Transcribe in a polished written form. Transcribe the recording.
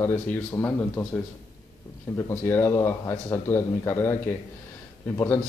De seguir sumando, entonces siempre he considerado a estas alturas de mi carrera que lo importante